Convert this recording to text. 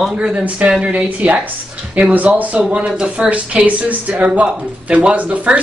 Longer than standard ATX. It was also one of the first cases, it was the first